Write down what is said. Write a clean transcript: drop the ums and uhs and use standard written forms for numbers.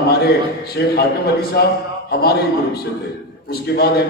हमारे शेख हाकिम अली साहब हमारे ही ग्रुप से थे। उसके बाद।